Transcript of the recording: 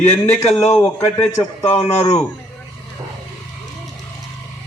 ఎన్నికల్లో ఒక్కటే చెప్తా ఉన్నారు.